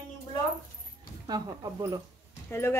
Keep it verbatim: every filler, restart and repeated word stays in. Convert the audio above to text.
New blog. हाँ हो, अब बोलो। हेलो।